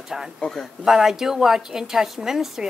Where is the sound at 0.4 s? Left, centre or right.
Centre.